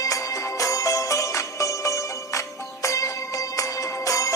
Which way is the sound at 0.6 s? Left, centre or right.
Left.